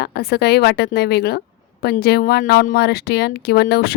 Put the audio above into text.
असं काही वाटत नाही वेगळं. पण जेव्हा नॉन महाराष्ट्रीयन किंवा नवशिक.